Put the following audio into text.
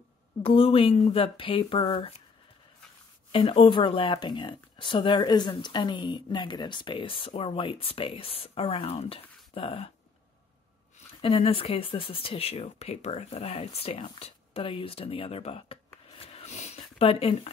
Gluing the paper and overlapping it so there isn't any negative space or white space around the, and in this case, this is tissue paper that I had stamped that I used in the other book. But in